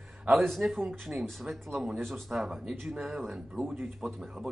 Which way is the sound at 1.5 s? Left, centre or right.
Centre.